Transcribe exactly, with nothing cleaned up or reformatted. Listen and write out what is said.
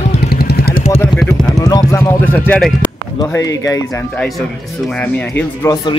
अहिले बजारमा भेटौँ, हाम्रो नक्जामा आउँदैछ च्याडै। ल है गाइज, हामी चाहिँ आइसकेको छौँ हामी यहाँ हिल्स ग्रोसरी।